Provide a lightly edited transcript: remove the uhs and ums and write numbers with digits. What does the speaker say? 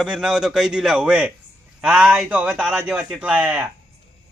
ખબર ના હોય તો કહી દી લે હવે. હા, એ તો હવે તારા જેવા ચેટલા આયા.